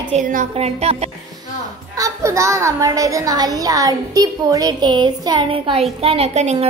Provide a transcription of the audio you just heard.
ചെയ്ത് നോക്കണം കേട്ടോ. അപ്പോൾ ഇതാ നമ്മുടെ ഇത് നല്ല അടിപൊളി ടേസ്റ്റാണ് കഴിക്കാനൊക്കെ. നിങ്ങൾ.